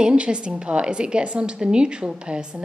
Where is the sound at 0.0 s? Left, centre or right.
Right.